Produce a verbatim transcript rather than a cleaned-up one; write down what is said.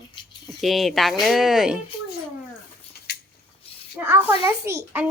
โอเค ตักเลย ไม่พูดเลยอ่ะ หนูเอาคนละสีอัน